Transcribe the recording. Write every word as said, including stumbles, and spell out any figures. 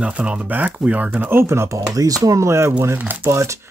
Nothing on the back. We are gonna open up all these. Normally I wouldn't, but